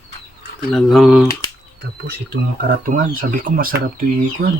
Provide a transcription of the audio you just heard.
Talagang Tapos itong karatungan, sabi ko masarap to ikuan.